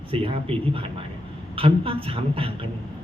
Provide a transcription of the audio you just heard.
4-5 ปีที่ผ่านมาเนี่ยคำพิพากษามันต่างกัน